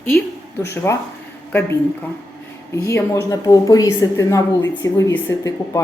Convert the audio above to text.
І душова кабінка. Є, можна повісити на вулиці, вивісити купальник.